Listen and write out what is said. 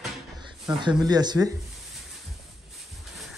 ତାଙ୍କ ଫ୍ୟାମିଲି ଆସିବେ।